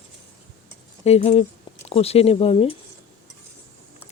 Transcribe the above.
এইভাবে কষিয়ে নেব আমি।